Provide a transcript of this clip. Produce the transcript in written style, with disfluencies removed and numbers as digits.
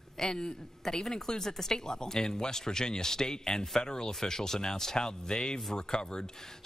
And that even includes at the state level. In West Virginia, state and federal officials announced how they've recovered.